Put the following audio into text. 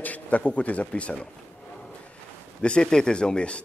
Tako, kot je zapisano. 10 let je zdaj vmes.